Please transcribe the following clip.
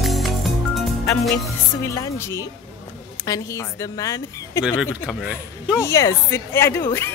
I'm with Suwilanji, and he's the man. You got a very good camera, eh? Yes, I do.